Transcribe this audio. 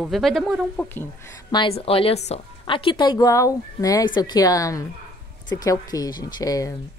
Vai demorar um pouquinho. Mas olha só. Aqui tá igual, né? Isso aqui é o quê, gente? É.